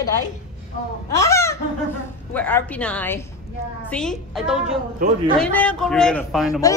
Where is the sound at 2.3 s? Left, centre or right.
Centre.